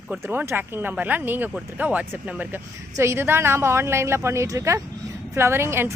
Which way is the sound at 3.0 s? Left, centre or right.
Right.